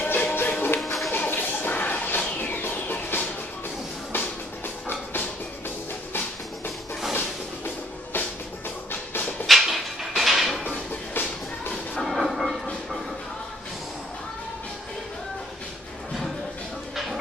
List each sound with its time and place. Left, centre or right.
0.0 s music: left
0.7 s music: centre
1.1 s a sound: left
2.3 s music: left
4.8 s music: left
7.2 s music: left
9.5 s a sound: centre
11.2 s music: left
12.0 s train: centre
16.9 s music: centre